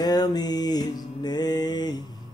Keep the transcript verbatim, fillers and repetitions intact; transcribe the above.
Tell me his name.